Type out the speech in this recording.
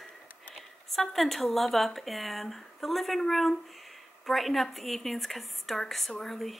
Something to love up in the living room, brighten up the evenings because it's dark so early.